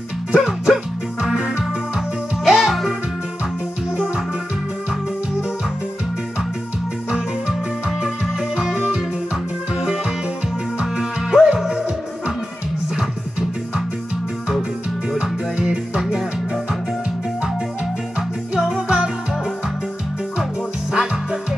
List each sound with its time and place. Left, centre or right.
0.3 s music: centre
1.6 s music: centre
3.9 s music: centre
7.1 s music: centre
12.9 s music: centre
15.1 s music: centre
18.5 s music: centre
20.9 s music: centre